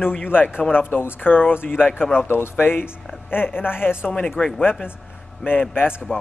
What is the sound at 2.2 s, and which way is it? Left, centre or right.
Speech, left.